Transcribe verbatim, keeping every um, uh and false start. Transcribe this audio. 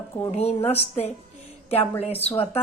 कोणी नसते, त्यामुळे स्वतः.